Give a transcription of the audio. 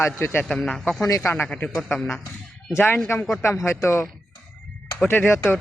সাহায্য চাইতাম না, কখনোই কান্নাকাটি করতাম না। যা ইনকাম করতাম হয়তো ওটা দিয়ে হয়তো।